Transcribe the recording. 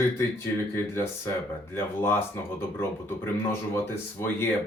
Жити тільки для себе, для власного добробуту, примножувати своє.